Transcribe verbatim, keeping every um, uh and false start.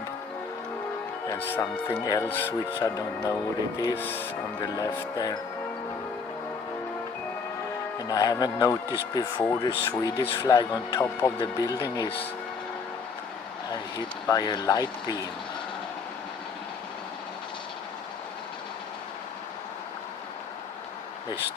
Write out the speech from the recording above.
And something else which I don't know what it is on the left there. And I haven't noticed before the Swedish flag on top of the building is uh, hit by a light beam. The